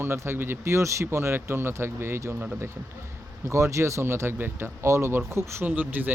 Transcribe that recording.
ওড়না থাকবে যে পিওর শিপনের একটা ওড়না থাকবে। এই যে ওড়নাটা দেখেন, গর্জিয়াস ওড়না থাকবে একটা, অল ওভার খুব সুন্দর ডিজাইন।